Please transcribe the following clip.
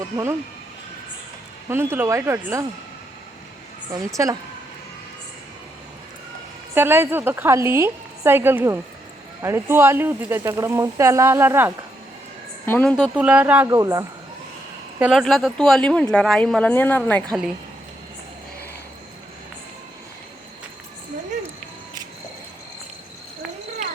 म्हणून म्हणून तुला वाईट वाटलं. मग चला, त्याला यायचं होतं खाली सायकल घेऊन आणि तू आली होती त्याच्याकडं, मग त्याला आला राग, म्हणून तो तुला रागवला. त्याला वाटलं आता तू आली म्हटल्यावर आई मला नेणार नाही खाली. म्हणून.